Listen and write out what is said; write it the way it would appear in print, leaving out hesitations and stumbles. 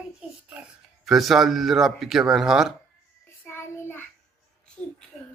Fesalli rabbike venhar.